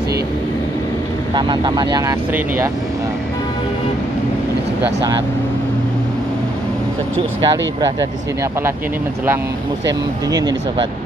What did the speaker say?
Taman-taman yang asri ini ya. Nah, ini juga sangat sejuk sekali berada di sini, apalagi ini menjelang musim dingin ini sobat.